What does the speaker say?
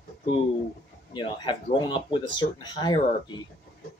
who, have grown up with a certain hierarchy.